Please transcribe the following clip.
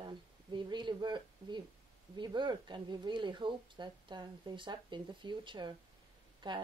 We really work and we really hope that this app in the future can.